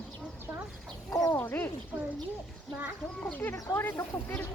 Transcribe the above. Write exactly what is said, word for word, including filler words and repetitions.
꼬리. 코끼리 꼬리도 코끼리.